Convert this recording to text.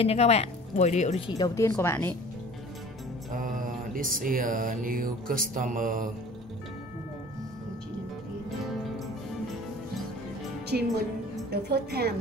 Nha các bạn, buổi điều trị đầu tiên của bạn ấy. This is a new customer. Treatment the first time.